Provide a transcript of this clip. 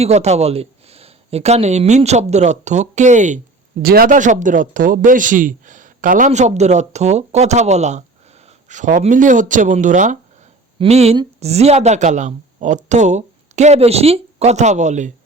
কথা বলে। এখানে মিন শব্দের অর্থ কে, জিয়াদা শব্দের অর্থ বেশি, কালাম শব্দের অর্থ কথা বলা। সব মিলিয়ে হচ্ছে বন্ধুরা মিন জিয়াদা কালাম অর্থ কে বেশি কথা বলে।